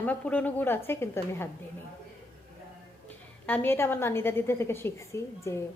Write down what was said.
আমার পুরনো গুড় আছে, কিন্তু আমি হাত দিইনি। আমি এটা আমার নানি দাদিদের থেকে শিখছি যে।